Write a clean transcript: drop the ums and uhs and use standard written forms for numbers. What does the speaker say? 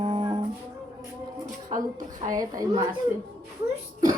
খালু তো খায় তাই মাছে।